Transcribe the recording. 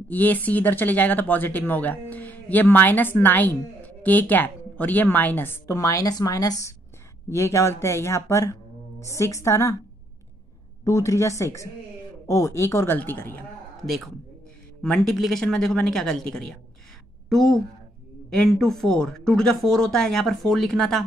ये सी इधर चले जाएगा तो पॉजिटिव में हो गया, ये -9 के कैप और ये माइनस, तो माइनस माइनस ये क्या बोलते हैं, यहाँ पर 6 था ना, 2 3 या 6। ओ एक और गलती करी है, देखो मल्टीप्लिकेशन में देखो मैंने क्या गलती करी है, 2 इंटू 4, 2 2 4 होता है, यहाँ पर 4 लिखना था।